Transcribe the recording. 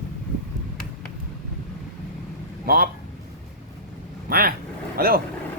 หมอบ มา มาเร็ว